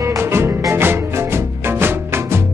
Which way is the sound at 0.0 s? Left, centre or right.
Right.